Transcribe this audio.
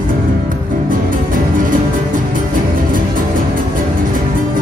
(no speech)